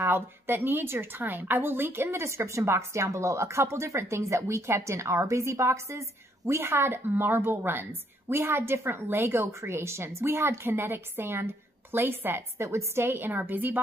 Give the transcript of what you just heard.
That needs your time. I will link in the description box down below a couple different things that we kept in our Busyboxes. We had marble runs. We had different Lego creations. We had kinetic sand play sets that would stay in our busy box.